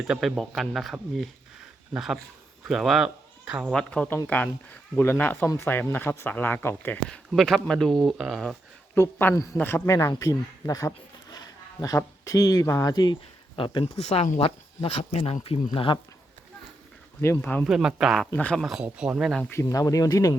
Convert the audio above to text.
จะไปบอกกันนะครับมี นะครับ เผื่อว่าทางวัดเขาต้องการบูรณะซ่อมแซมนะครับศาลาเก่าแก่เพื่อนครับมาดู รูปปั้นนะครับ แม่นางพิมพ์นะครับ ที่มาที่เป็นผู้สร้างวัดนะครับ แม่นางพิมพ์นะครับ วันนี้ผมพาเพื่อนๆมากราบนะครับ มาขอพรแม่นางพิมพ์นะวันนี้วันที่1